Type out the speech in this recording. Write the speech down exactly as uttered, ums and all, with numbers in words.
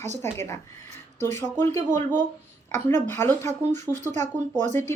ভাষা থাকে না। তো সকলকে বলবো, আপনারা ভালো থাকুন, সুস্থ থাকুন, পজিটিভ।